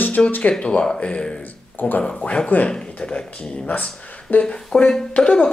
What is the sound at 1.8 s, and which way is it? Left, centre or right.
Speech, left.